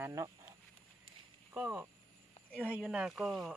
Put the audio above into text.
เนาะ ก็อยู่ไฮ่อยู่นาก็